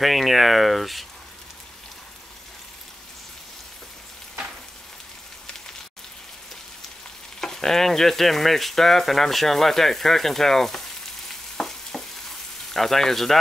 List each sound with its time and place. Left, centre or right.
0.0 s speech: centre
7.3 s speech: centre
11.5 s frying: centre
12.7 s speech: centre